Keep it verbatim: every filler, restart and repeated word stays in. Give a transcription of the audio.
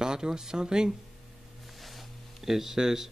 Or something. It says.